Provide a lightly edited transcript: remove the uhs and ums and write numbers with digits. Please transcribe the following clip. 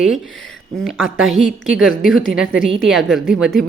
आताही इतकी गर्दी होती ना, तरीही ते या गर्दीमध्ये.